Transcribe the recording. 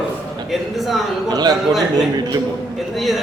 എന്ത് സാധനം ഞങ്ങൾ എയർപോർട്ടിൽ പോകും, വീട്ടിലും പോകും. എന്ത് ചെയ്താലും.